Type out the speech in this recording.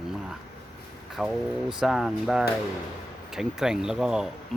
มา เขาสร้างได้ แข็งแกร่งแล้วก็